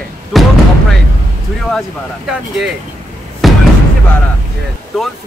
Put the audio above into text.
Don't afraid. 두려워하지 마라. 2단계, 숨을 쉬지 마라. 예, don't.